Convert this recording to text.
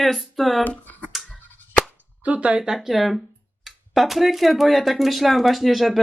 Jest tutaj takie paprykę, bo ja tak myślałam właśnie, żeby